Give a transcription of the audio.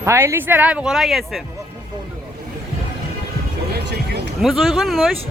Hayırlı işler abi, kolay gelsin. Muz uygunmuş.